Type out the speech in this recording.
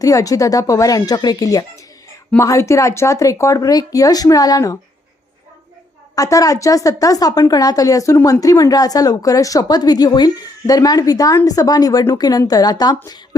अजितदादा पवार यांच्याकडे केली आहे. महायुती राज्यात रेकॉर्ड ब्रेक यश मिळाल्यानं आता राज्यात सत्ता स्थापन करण्यात आली असून मंत्रिमंडळाचा लवकरच शपथविधी होईल. दरम्यान, विधानसभा निवडणुकीनंतर आता.